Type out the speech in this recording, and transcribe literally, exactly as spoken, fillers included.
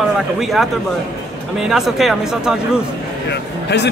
Like a week after, but I mean, that's okay. I mean, sometimes you lose. Yeah. Has the